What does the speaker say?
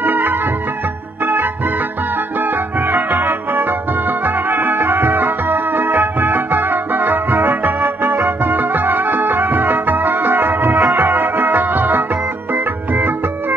(no speech)